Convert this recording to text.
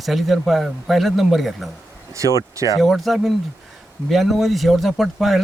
साली तर पहिलाच नंबर घेतला होता. शेवटच्या. शेवटचा मी 92 मध्ये शेवटचा पट पाहिला.